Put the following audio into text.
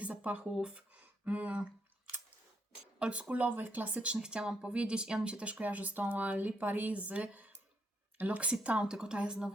Zapachów oldschoolowych, klasycznych chciałam powiedzieć i on mi się też kojarzy z tą Lipari z L'Occitane, tylko ta jest znowu